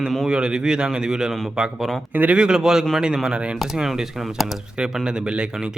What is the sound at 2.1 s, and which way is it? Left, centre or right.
Speech, right.